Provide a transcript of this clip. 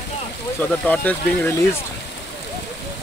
So the tortoise being released.